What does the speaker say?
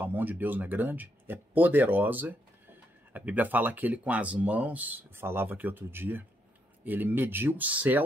A mão de Deus não é grande? É poderosa. A Bíblia fala que ele com as mãos, eu falava aqui outro dia, ele mediu o céu.